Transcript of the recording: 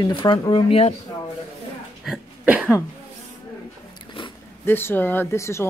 In the front room yet? This is all.